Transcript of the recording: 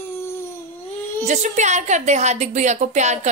जशु प्यार कर दे, हार्दिक भैया को प्यार कर।